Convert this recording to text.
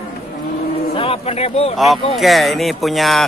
8.000. Oke, ini punya